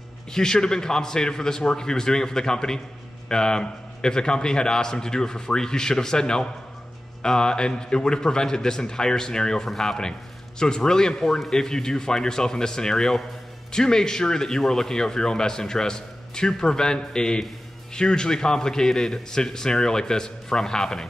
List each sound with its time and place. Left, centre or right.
0.3 s speech: centre